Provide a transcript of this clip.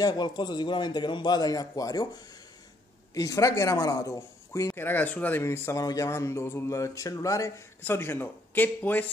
Qualcosa sicuramente che non vada in acquario. Il frag era malato, quindi ragazzi, scusatemi, mi stavano chiamando sul cellulare. Che stavo dicendo che può essere.